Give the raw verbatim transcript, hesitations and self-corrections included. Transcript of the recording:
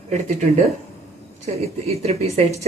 എടുത്തിട്ടുണ്ട്. ഇത്ര പീസായിട്ട്.